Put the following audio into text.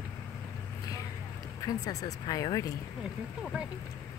Princess's priority. Right.